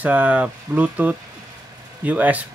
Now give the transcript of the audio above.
Sa Bluetooth, USB.